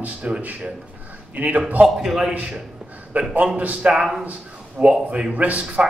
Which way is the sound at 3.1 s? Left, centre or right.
Right.